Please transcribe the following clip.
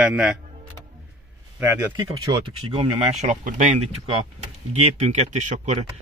Benne. Rádiót kikapcsoltuk, és így gombnyomással akkor beindítjuk a gépünket, és akkor.